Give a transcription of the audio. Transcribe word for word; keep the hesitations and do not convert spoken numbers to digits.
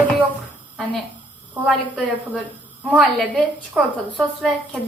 Yok. Hani kolaylıkla yapılır. Muhallebi, çikolatalı sos ve kedi.